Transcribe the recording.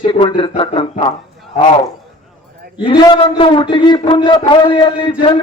ಕೊಂಡಿರ್ತಕ್ಕಂಥ ಹೌದು. ಇದೇ ಒಂದು ಉಟಗಿ ಪುಣ್ಯ ಭೂಮಿಯಲ್ಲಿ ಜನ್ಮ.